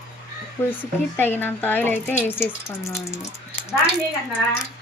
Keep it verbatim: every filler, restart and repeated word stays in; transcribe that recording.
పులుసుకి తగినంత ఆయిల్ అయితే వేసేసుకుందామండి.